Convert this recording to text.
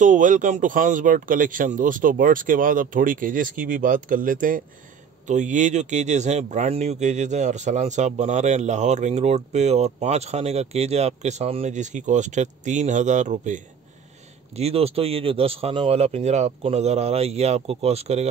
तो welcome to Khan's bird collection. दोस्तों birds के बाद अब थोड़ी केजेस की भी बात कर लेते हैं। तो ये जो केजेस हैं brand new cages हैं, अरसलान साहब बना रहे हैं लाहौर रिंग रोड पे, और 5 खाने का केज है आपके सामने जिसकी कॉस्ट है 3000 रुपये। जी दोस्तों, ये जो 10 खाने वाला पिंजरा आपको नज़र आ रहा है ये आपको कॉस्ट करेगा।